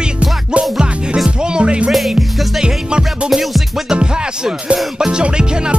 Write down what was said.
O'clock roadblock. It's promo they raid, 'cause they hate my rebel music with a passion. But yo, they cannot.